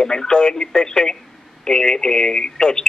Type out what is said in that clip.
Incremento del IPC es.